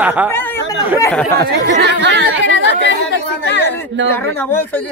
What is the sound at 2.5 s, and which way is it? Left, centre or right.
Chatter, left.